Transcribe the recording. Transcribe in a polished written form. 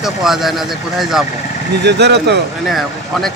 তো পাওয়া যায় না যে কোথায় যাব। নিজেদেরও তো মানে অনেক।